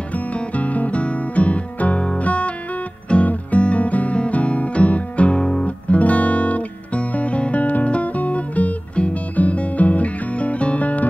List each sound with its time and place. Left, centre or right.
0.1 s music: left
3.1 s guitar: left